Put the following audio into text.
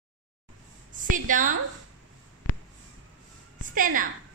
Sit down. Stand up.